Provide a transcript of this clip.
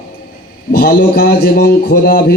ভালো কাজ এবং খোদা।